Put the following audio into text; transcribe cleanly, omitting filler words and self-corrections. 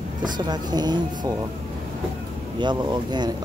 This is what I came for. Yellow organic.